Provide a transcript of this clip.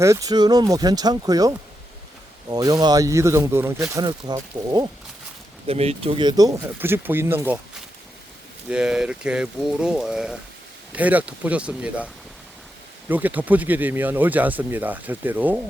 배추는 뭐 괜찮고요. 영하 2도 정도는 괜찮을 것 같고, 그다음에 이쪽에도 부직포 있는 거 이제 이렇게 무로 대략 덮어줬습니다. 이렇게 덮어주게 되면 얼지 않습니다. 절대로.